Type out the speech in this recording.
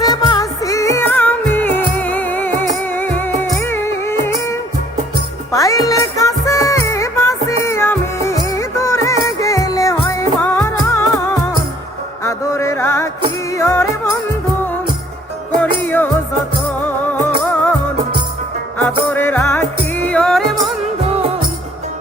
বাসি আমি, পাইলে কাছে বাসি আমি, দূরে গেলে হয় মরণ। আদরে রাখি ওরে বন্ধু, করিও যতন। আদরে রাখি ওরে বন্ধু।